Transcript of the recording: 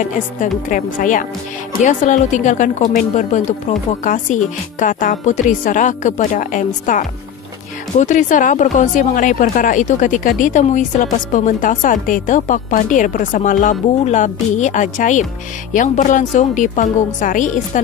Instagram saya. Dia selalu tinggalkan komen berbentuk provokasi, kata Puteri Sarah kepada mStar. Puteri Sarah berkongsi mengenai perkara itu ketika ditemui selepas pementasan teater Pak Pandir bersama Labu Labi Ajaib yang berlangsung di Panggung Sari Istana.